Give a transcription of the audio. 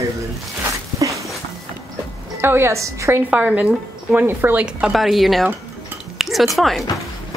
Oh yes, trained fireman, one for like about a year now. So it's fine.